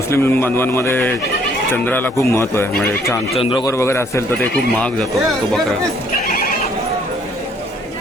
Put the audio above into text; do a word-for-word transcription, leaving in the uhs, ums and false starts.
मुस्लिम बांधवांमध्ये चंद्राला खूप महत्त्व आहे, म्हणजे चांद चंद्रकोर वगैरे असेल तर ते खूप महाग जातो तो बकरा.